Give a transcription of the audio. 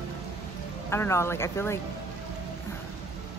I don't know, like I feel like